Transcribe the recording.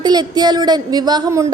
നാട്ടിലെത്തിയാലുടൻ വിവാഹമുണ്ടാ.